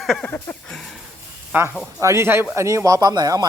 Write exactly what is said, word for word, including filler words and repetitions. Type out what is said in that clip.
อ่ะอันนี้ใช้อันนี้วาล์วปั๊มไหนเอาใหม่